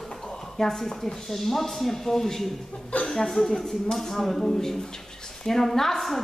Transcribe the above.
Já si tě chci mocně použít. Já si tě chci mocně použít. Jenom následuj.